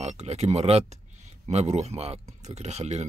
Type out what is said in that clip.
معك، لكن مرات ما بيروح معك. فكده خلينا.